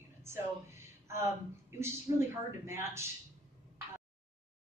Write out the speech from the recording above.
Unit. So it was just really hard to match.